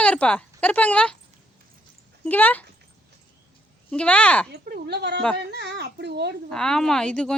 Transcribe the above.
கருப்பா, கருப்பாங்க வா, இங்கே வா, இங்கே வா. எப்படி உள்ள வராங்கன்னா அப்படி ஓடுது. ஆமாம், இது.